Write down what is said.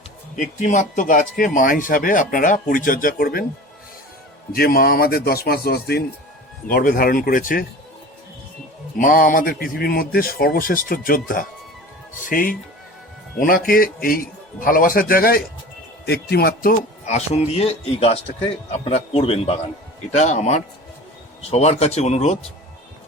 একটি মাত্র গাছকে মা হিসাবে আপনারা পরিচর্যা করবেন। যে মা আমাদের 10 মাস 10 দিন গর্ভে ধারণ করেছে, মা আমাদের পৃথিবীর মধ্যে সর্বশ্রেষ্ঠ যোদ্ধা, সেই ওনাকে এই ভালোবাসার জায়গায় একটি মাত্র আসন দিয়ে এই গাছটাকে আপনারা করবেন বাগানে। এটা আমার সবার কাছে অনুরোধ।